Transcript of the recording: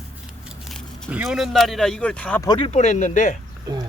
비 오는 날이라 이걸 다 버릴 뻔했는데.